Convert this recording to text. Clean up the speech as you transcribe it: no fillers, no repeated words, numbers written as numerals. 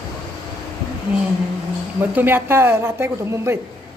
मग तुम्ही आता राहताय कुठं, मुंबईत?